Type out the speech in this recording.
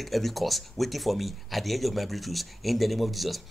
Every curse waiting for me at the edge of my breakthroughs in the name of Jesus.